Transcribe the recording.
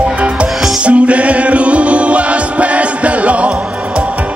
Sude ruas Pestelon.